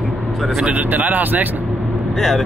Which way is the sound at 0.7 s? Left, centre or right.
Right.